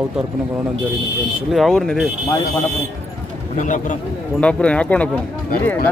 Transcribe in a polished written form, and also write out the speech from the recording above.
తరపున కొనడం జరిగింది ఫ్రెండ్స్. ಯಾವ ఊరినిది? కొండాపురం. యా కొండాపురం?